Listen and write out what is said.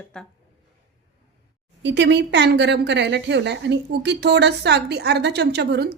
शकता. इथे मी पॅन गरम करायला ठेवला आहे आणि उगी थोडंसं अगदी अर्धा चमचा भरून.